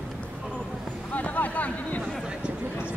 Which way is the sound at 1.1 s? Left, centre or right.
Left.